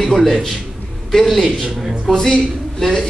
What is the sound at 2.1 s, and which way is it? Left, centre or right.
Speech, centre.